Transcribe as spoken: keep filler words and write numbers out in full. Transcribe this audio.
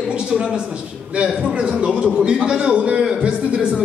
공식적으로 한 말씀 하십시오. 네, 프로그램상 너무 좋고 일단은 오늘 베스트 드레서는.